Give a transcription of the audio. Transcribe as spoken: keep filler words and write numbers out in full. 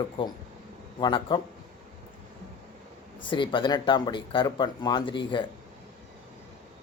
அனைவருக்கும் வணக்கம். ஸ்ரீ பதினெட்டாம் படி கருப்பன் மாந்திரீக.